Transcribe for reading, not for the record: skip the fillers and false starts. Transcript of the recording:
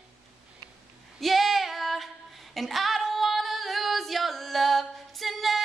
Yeah, and I don't wanna lose your love tonight.